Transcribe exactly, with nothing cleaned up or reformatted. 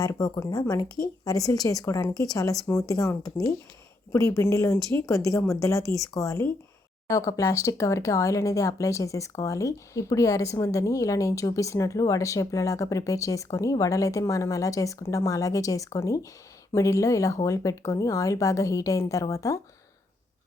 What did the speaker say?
జారిపోకుండా మనకి అరిసెలు చేసుకోవడానికి చాలా స్మూత్గా ఉంటుంది. ఇప్పుడు ఈ పిండిలోంచి కొద్దిగా ముద్దలా తీసుకోవాలి. ఒక ప్లాస్టిక్ కవర్కి ఆయిల్ అనేది అప్లై చేసేసుకోవాలి. ఇప్పుడు ఈ అరిసె ముద్దని ఇలా నేను చూపిస్తున్నట్లు వడ షేప్ల లాగా ప్రిపేర్ చేసుకొని, వడలైతే మనం ఎలా చేసుకుంటామో అలాగే చేసుకొని మిడిల్లో ఇలా హోల్ పెట్టుకొని ఆయిల్ బాగా హీట్ అయిన తర్వాత.